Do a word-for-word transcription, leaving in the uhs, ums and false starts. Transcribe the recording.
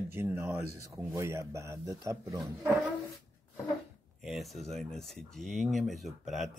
De nozes com goiabada tá pronta. Essas aí nascidinha, mas o prato.